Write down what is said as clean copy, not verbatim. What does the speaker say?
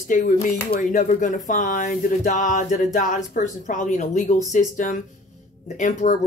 Stay with me. You ain't never gonna find da da da da da da. This person's probably in a legal system. The Emperor.